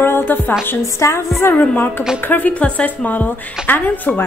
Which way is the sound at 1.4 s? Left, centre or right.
Left.